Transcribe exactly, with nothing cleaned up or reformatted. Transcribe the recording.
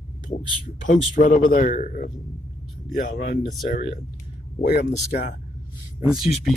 Post, post right over there. Yeah, right in this area, way up in the sky. And this used to be.